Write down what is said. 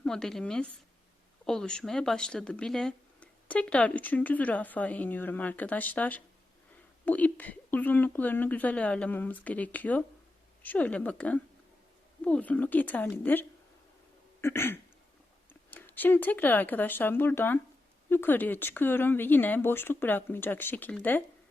Modelimiz oluşmaya başladı bile. Tekrar 3. zürafaya iniyorum arkadaşlar. Bu ip uzunluklarını güzel ayarlamamız gerekiyor. Şöyle bakın. Bu uzunluk yeterlidir. Şimdi tekrar arkadaşlar buradan yukarıya çıkıyorum ve yine boşluk bırakmayacak şekilde.